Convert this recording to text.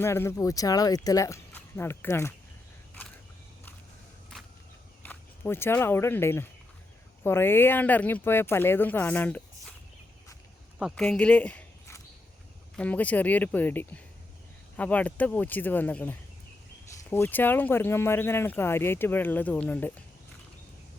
നടന്ന് പൂച്ചാള ഇത്തല നടക്കുകയാണ്. പൂച്ചാള അവിടെ ഉണ്ടായിരുന്നു. കുറേ ആണ്ട് ഇറങ്ങിപ്പോയാൽ പലതും കാണാണ്ട്. പക്കെങ്കിൽ നമുക്ക് ചെറിയൊരു പേടി. അപ്പോൾ അടുത്ത പൂച്ച ഇത് വന്നേക്കണ്. പൂച്ചാളും കുരങ്ങന്മാരും തന്നെയാണ് കാര്യമായിട്ട് ഇവിടെ ഉള്ളത് തോന്നുന്നുണ്ട്.